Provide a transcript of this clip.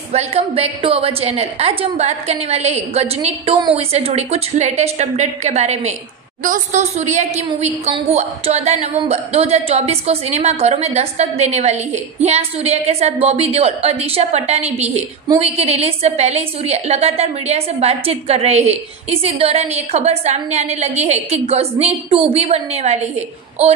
Welcome back to our channel. आज हम बात करने वाले हैं गजनी 2 मूवी से जुड़ी कुछ लेटेस्ट अपडेट के बारे में। दोस्तों, सूर्या की मूवी कंगुआ 14 नवंबर 2024 को सिनेमा घरों में दस्तक देने वाली है। यहाँ सूर्या के साथ बॉबी देओल और दिशा पटानी भी है। मूवी की रिलीज से पहले ही सूर्या लगातार मीडिया से बातचीत कर रहे हैं। इसी दौरान ये खबर सामने आने लगी है कि गजनी 2 भी बनने वाली है और